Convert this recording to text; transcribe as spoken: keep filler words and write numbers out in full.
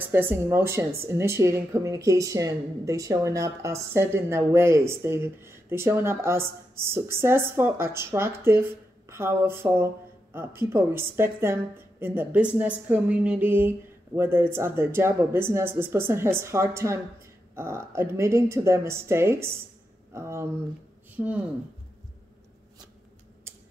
Expressing emotions, initiating communication. They showing up as set in their ways. They, they showing up as successful, attractive, powerful. Uh, people respect them in the business community, whether it's at their job or business. This person has hard time uh, admitting to their mistakes. Um, hmm.